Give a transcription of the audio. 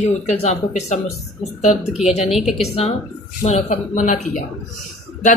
यहूद के इल्ज़ाम को किस तरह मुस्तरद किया, यानी कि किस तरह मना किया।